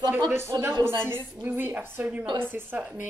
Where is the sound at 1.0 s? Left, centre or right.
Right.